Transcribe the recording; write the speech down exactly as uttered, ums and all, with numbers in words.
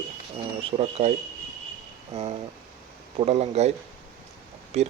சுரக்காய், புடலங்காய், பீர்.